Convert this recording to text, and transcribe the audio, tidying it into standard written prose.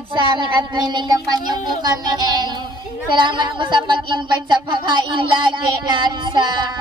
Sa amin at minikapan niyo po kami and salamat po sa pag-invite sa pakain lagi at sa